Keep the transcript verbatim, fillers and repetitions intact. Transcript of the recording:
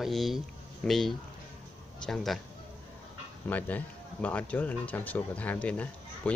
E មីចឹងតាមិនដែរបើអត់យល់អានឹងចាំសួរបន្ថែមទៀតណា។